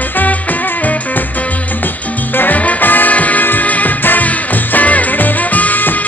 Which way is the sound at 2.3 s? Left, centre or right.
Left.